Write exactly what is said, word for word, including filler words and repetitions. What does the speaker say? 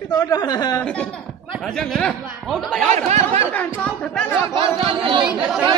Out भाई, out बाहर बाहर आउट है पहला।